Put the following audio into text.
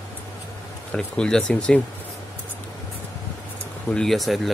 अरे खुल जा सिम सिम, खुल गया शायद।